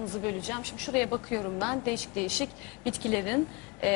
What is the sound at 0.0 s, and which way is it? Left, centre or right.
A woman's voice, centre.